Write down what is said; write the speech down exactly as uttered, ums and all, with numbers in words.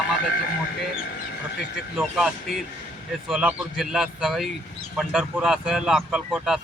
समाजाचे मोठे प्रतिष्ठित लोक असतील, हे सोलापूर जिल्हा सगळी पंढरपूर असेल, अक्कलकोट असेल.